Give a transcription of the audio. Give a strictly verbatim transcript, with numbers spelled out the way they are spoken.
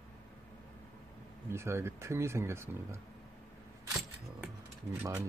미세하게 틈이 생겼습니다. 어, 많이.